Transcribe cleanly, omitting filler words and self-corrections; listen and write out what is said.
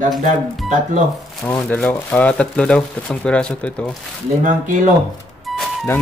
Dagdag tatlo. Oh, dalawa, tatlo daw. Tatlong piraso to ito. 5 kilo.